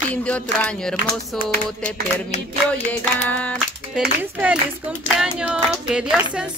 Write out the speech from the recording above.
Fin de otro año hermoso te permitió llegar. Feliz, feliz cumpleaños, que Dios en